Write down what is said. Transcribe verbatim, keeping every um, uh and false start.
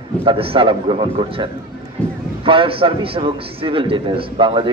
তাদের সালাম গ্রহণ করছেন। ফায়ার সার্ভিস এবং সিভিল ডিফেন্স বাংলাদেশ।